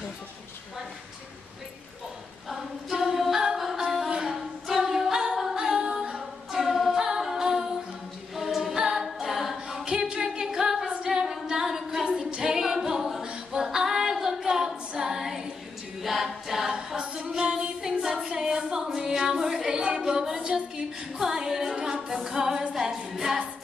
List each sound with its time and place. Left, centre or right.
2.5 s a capella: centre
3.5 s music: centre
4.3 s a capella: centre
6.5 s a capella: centre
9.7 s a capella: centre
13.6 s female singing: centre
15.0 s a capella: centre
16.7 s female singing: centre
17.4 s music: right
17.8 s female singing: centre
18.3 s a sound: centre
21.2 s music: centre
22.1 s a capella: centre
22.8 s music: centre